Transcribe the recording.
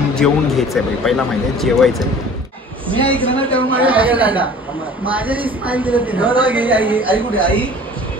जेवून घ्यायचं आहे भाई, पहिला माहिती आहे जेवायचं आहे. मी ऐकलं ना तेव्हा माझ्या माझ्याही स्माईल दिलं तिनं. आई, आई कुठे आई?